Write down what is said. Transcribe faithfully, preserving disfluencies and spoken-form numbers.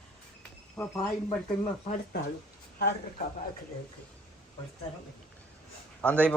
இப்போ பாயும் படுக்கையுமா படுத்தாலும் யார் இருக்கா பார்க்குறதுக்கு? ஒருத்தரும் இல்லை. அந்த இப்போ.